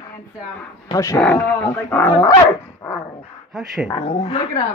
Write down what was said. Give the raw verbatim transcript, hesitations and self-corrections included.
Handsome. Hush it. Oh, like Hush it. Look at him.